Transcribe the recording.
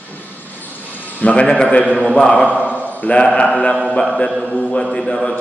Makanya kata Ibnu Mubarak, la a'lamu ba'da nubuwwati.